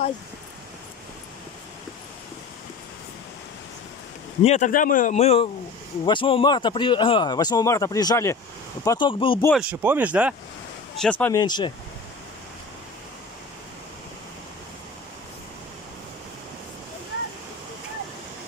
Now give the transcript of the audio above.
Нет, тогда мы 8 марта приезжали, поток был больше, помнишь, да? Сейчас поменьше.